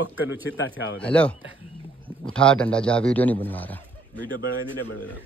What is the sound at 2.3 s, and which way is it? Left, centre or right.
A man's voice, centre.